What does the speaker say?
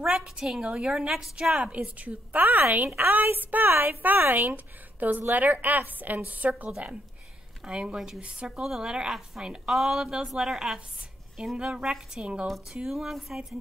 Rectangle, your next job is to find, I spy, find those letter F's and circle them. I am going to circle the letter F, find all of those letter F's in the rectangle, two long sides and